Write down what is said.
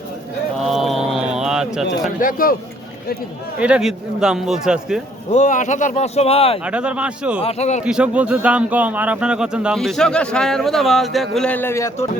ও আচ্ছা আচ্ছা। দেখো। এটা কি দাম বলছে আজকে? ও 8500 ভাই। 8500। 8,000। কৃষক বলছে দাম কম, আর আপনারা করছেন দাম বেশি। কৃষকের সায়ের মধ্যে বাস দিয়ে ঘুলে এলে এত।